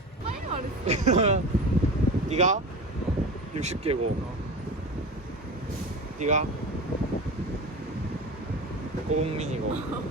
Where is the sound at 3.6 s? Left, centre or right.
Centre.